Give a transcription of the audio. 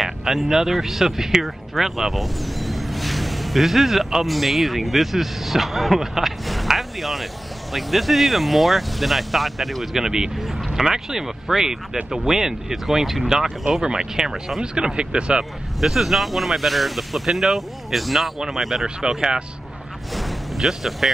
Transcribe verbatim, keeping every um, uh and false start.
Another severe threat level. This is amazing. This is so, I have to be honest, like this is even more than I thought that it was gonna be. I'm actually am afraid that the wind is going to knock over my camera, so I'm just gonna pick this up. This is not one of my better, the Flipendo is not one of my better spell casts. Just a fair.